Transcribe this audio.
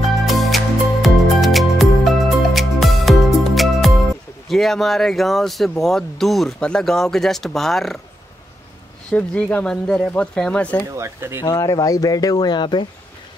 ये हमारे गांव से बहुत दूर, मतलब गांव के जस्ट बाहर शिव जी का मंदिर है, बहुत फेमस है। हमारे भाई बैठे हुए हैं यहाँ पे।